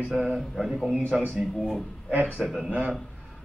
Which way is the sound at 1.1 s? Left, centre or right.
Centre.